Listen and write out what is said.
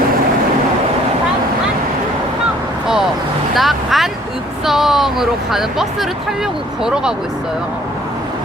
낙안읍성으로 가는 버스를 타려고 걸어가고 있어요.